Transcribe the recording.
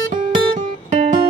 (no speech)